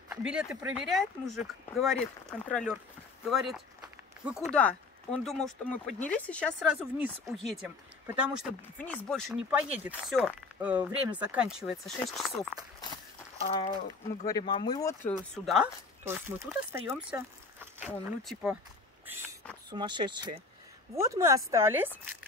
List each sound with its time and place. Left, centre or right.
0.1 s speech: centre
12.8 s speech: left
15.1 s speech: centre
19.7 s speech: centre